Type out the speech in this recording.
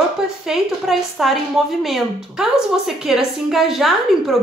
Corpo é feito para estar em movimento. Caso você queira se engajar em